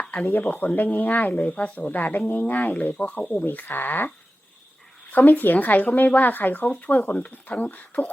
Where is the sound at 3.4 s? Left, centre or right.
Left.